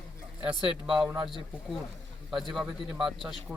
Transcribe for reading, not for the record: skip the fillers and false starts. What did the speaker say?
Asset বা ওনার যে পুকুর বা যেভাবে তিনি মাছ চাষ।